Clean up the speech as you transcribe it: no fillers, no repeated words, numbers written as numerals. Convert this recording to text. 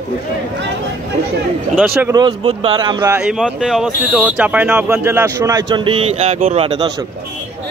দর্শক, রোজ বুধবার আমরা এই মুহূর্তে অবস্থিত চাঁপাইনবাবগঞ্জ জেলার সোনাইচন্ডী গরুরহাটে। দর্শক।